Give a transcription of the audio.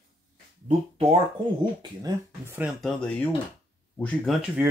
Do Thor com o Hulk, né? Enfrentando aí o Gigante Verde.